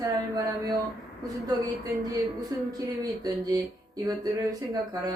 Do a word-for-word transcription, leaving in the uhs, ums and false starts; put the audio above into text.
사람을 말하며 무슨 떡이 있든지 무슨 기름이 있든지 이것들을 생각하라.